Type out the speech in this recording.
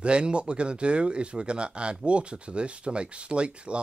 Then what we're going to do is we're going to add water to this to make slaked